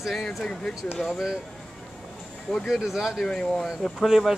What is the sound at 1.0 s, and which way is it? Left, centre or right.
Speech, centre.